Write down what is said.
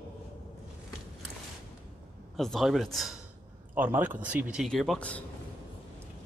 As the hybrid, it's automatic with a CVT gearbox.